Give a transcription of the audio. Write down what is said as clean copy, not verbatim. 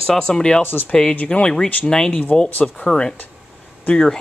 Saw somebody else's page. You can only reach 90 volts of current through your